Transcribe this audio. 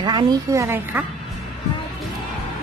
และอันนี้คืออะไรคะ?